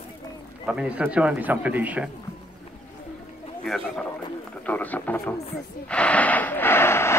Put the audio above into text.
L'amministrazione di San Felice, dire due parole. Dottor Saputo.